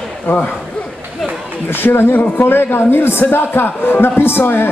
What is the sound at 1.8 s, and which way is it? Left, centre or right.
A man's voice, left.